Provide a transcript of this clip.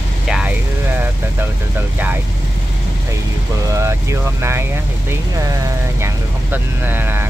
Chạy từ từ từ từ chạy. Thì vừa trưa hôm nay á, thì Tiến nhận được thông tin là.